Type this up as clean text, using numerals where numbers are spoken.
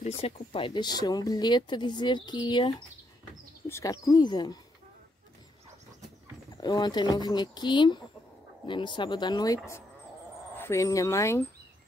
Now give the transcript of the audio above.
Por isso é que o pai deixou um bilhete a dizer que ia buscar comida. Eu ontem não vim aqui, nem no sábado à noite. Foi a minha mãe.